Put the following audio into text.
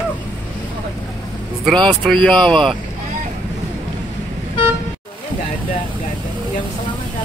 Здравствуй, Ява! Nggak ada yang selama.